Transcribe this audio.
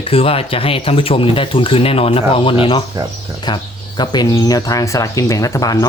คือว่าจะให้ท่านผู้ชมนี่ได้ทุนคืนแน่นอนนะพ่องวดนี้เนาะ ครับครับ ครับ ก็เป็นแนวทางสลากกินแบ่งรัฐบาลเนาะ